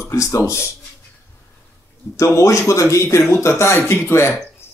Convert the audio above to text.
Cristãos. Então hoje quando alguém pergunta, tá, e o que que tu é?